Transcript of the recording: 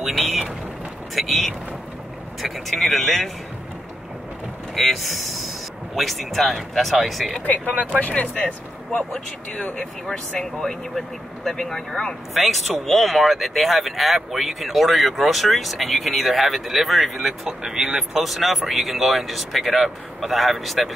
We need to eat to continue to live is wasting time. That's how I see it. Okay, but my question is this. What would you do if you were single and you were living on your own? Thanks to Walmart that they have an app where you can order your groceries and you can either have it delivered if you live close enough, or you can go and just pick it up without having to step